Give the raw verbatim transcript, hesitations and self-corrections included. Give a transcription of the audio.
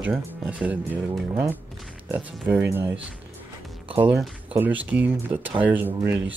I said it the other way around. That's a very nice color color scheme. The tires are really